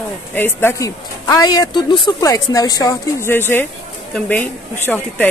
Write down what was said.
É esse daqui. Aí é tudo no suplex, né? O short GG também, o short